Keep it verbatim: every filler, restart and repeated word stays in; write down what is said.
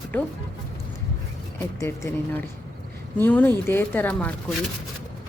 ಎತ್ತಿಡ್ತೀನಿ ನೋಡಿ. ನೀವು ಇದೇ ಥರ ಮಾಡ್ಕೊಳ್ಳಿ.